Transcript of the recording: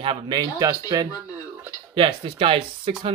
Have a main dustbin. Removed. Yes, this guy is 600.